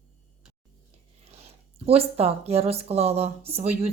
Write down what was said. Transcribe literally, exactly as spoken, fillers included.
Ось так я розклала свою.